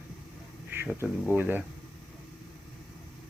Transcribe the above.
Що тут буде?